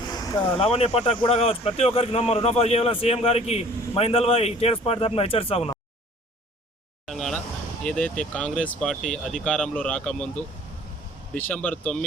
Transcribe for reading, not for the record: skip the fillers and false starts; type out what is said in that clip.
లావణ్య పట్టకు కూడా కావచ్చు, ప్రతి ఒక్కరికి రుణమాఫీ చేయాలని సీఎం గారికి మా ఇందల్వాయి టీఆర్ఎస్ పార్టీ తరఫున హెచ్చరిస్తా ఉన్నాం. తెలంగాణ ఏదైతే కాంగ్రెస్ పార్టీ అధికారంలో రాకముందు డిసెంబర్ 9.